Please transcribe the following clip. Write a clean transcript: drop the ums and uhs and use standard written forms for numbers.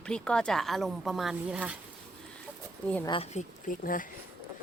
พริกก็จะอารมณ์ประมาณนี้นะคะ นี่เห็นไหมพริกนะ